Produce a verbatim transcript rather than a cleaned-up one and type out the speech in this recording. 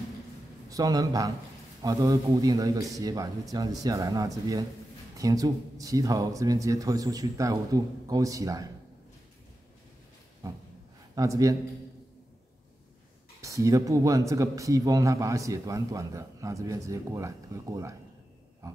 双人旁啊，都是固定的一个写法，就这样子下来。那这边停住，齐头这边直接推出去，带弧度勾起来。啊，那这边皮的部分，这个披风它把它写短短的，那这边直接过来推过来。啊。